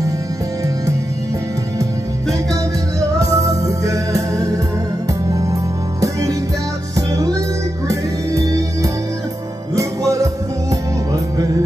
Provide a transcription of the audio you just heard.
Think I'm in love again, grinning that silly grin. Look what a fool I've been.